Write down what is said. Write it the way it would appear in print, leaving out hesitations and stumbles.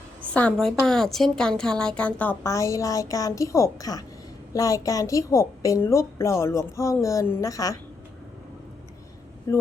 300 บาท เช่นกันค่ะรายการต่อไปรายการที่ 6 ค่ะ รายการที่ 6 เป็นรูปหล่อหลวงพ่อเงินนะคะ